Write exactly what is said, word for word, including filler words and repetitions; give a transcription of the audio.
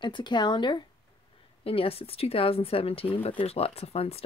It's a calendar. And yes, it's two thousand seventeen, but there's lots of fun stuff.